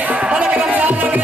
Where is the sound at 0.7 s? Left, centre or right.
Right.